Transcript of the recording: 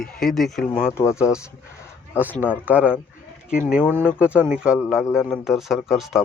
हे देखील महत्त्वाचं असणार, कारण की निवडणुकीचा निकाल लागल्यानंतर सरकार स्थापन.